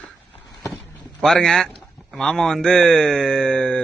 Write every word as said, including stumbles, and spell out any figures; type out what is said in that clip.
பாருங்க, மாமா வந்து.